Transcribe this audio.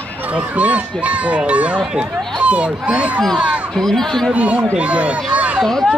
Of baskets for our raffle. So our thank you to each and every one of the sponsors.